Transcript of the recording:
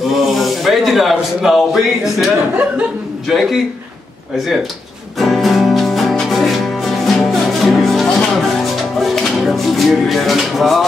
Mēģinājums nav bijis, ja? Džeki, aiziet. Kas iegriežas klāt.